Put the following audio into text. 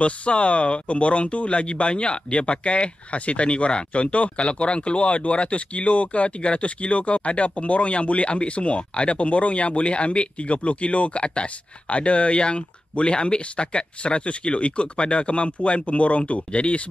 Besar pemborong tu, lagi banyak dia pakai hasil tani korang. Contoh, kalau korang keluar 200 kilo ke 300 kilo ke, ada pemborong yang boleh ambil semua. Ada pemborong yang boleh ambil 30 kilo ke atas. Ada yang boleh ambil setakat 100 kilo, ikut kepada kemampuan pemborong tu. Jadi